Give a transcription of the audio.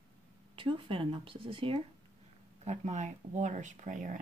Two Phalaenopsis here. Got my water sprayer.